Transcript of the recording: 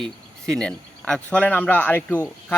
চিনেন। আর চলেন আমরা আরেকটু।